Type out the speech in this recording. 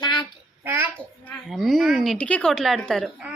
అన్నిటికీ కొట్లాడతారు.